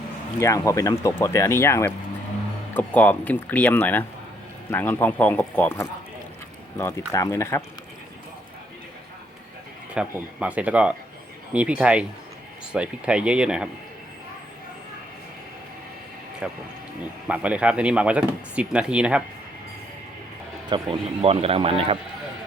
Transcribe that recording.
ย่างพอเป็นน้ำตกพอแต่อันนี้ย่างแบบ กรอบๆเกรียมๆหน่อยนะ หนังมันพองๆกรอบๆครับ รอติดตามเลยนะครับ ครับผมหมักเสร็จแล้วก็ มีพริกไทยใส่พริกไทยเยอะๆหน่อยครับ ครับผมนี่หมักไปเลยครับทีนี้หมักไว้สัก10 นาทีนะครับ ครับผมบอลกำลังมันนะครับ